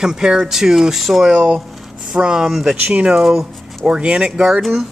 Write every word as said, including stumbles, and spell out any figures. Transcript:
Compared to soil from the Chino Organic Garden.